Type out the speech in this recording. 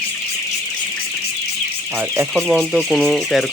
আর এখন পর্যন্ত কোনো।